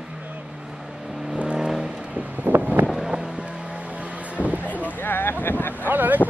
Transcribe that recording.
Ja. Hold da ikke.